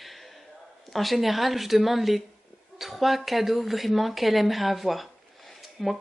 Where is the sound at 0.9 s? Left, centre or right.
Centre.